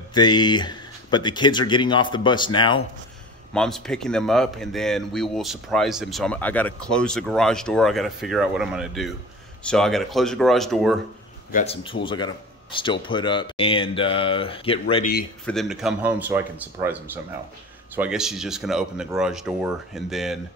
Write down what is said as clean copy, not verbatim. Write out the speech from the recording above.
But the kids are getting off the bus now. Mom's picking them up, and then we will surprise them. So I got to close the garage door. I got to figure out what I'm going to do. So I got to close the garage door. I got some tools I got to still put up and get ready for them to come home so I can surprise them somehow. So I guess she's just going to open the garage door and then